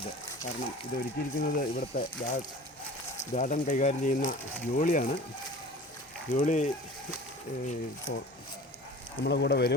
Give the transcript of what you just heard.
കാരണം ഇത് ഒരുക്കിയിരിക്കുന്നത് ഇവിടുത്തെ ഗാർഡൻ കൈകാര്യം ചെയ്യുന്ന ജോളിയാണ്. ജോളി ഇപ്പോൾ നമ്മളെ കൂടെ വരും.